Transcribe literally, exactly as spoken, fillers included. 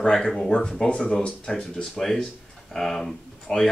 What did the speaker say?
Bracket will work for both of those types of displays. Um, all you